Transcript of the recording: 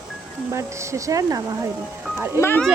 But শেষে আর নামা হয়নি। আর এই যে।